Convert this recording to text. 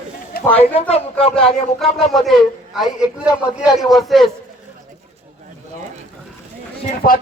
फायनलचा मुकाबला आणि या मुकाबल्यामध्ये आई एकविरा मधली आली वर्सेस शिल्पा.